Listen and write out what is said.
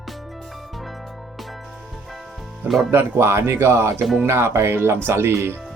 รถด้านขวานี่ก็จะมุ่งหน้าไปลำสาลี